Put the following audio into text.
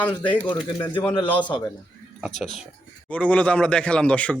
মানুষ দেখে গরু কিনবেন, জীবনে লস হবে না। আচ্ছা আচ্ছা, গরুগুলো তো আমরা দেখালাম দর্শক।